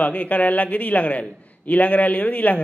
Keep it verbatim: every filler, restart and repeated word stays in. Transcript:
වගේ එක රැල්ලක් ගිහදී ඊළඟ රැල්ල. ඊළඟ රැල්ල ඉවරද ඊළඟ.